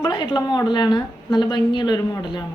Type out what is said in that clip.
ആയിട്ടുള്ള മോഡലാണ്, നല്ല ഭംഗിയുള്ള ഒരു മോഡലാണ്.